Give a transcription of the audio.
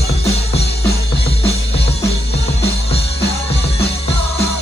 (no speech)